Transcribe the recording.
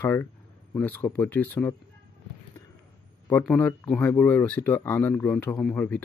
1935 চনত। পদ্মনাথ গোহাঁই বৰুৱাই ৰচিত আন আন গ্ৰন্থসমূহৰ ভিতৰত।